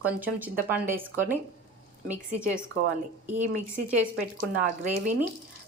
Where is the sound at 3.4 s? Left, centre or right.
Right.